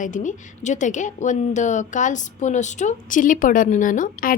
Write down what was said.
ಇದ್ದೀನಿ. ಜೊತೆಗೆ ಒಂದು 1/4 ಸ್ಪೂನಷ್ಟು ಚಿಲ್ಲಿ ಪೌಡರ್ನ ನಾನು ಆ್ಯಡ್.